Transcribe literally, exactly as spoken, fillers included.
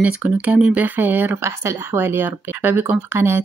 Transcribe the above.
تكونوا كاملين بخير وفي أحسن الأحوال يا ربي. مرحبا بكم في قناة.